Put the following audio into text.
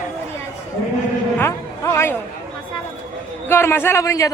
ஆ ஆ வாங்கி. அக்கா, ஒரு மசாலா பூரியும் சேர்த்து.